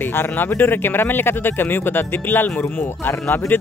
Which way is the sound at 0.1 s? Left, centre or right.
Left.